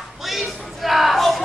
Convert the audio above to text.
Please?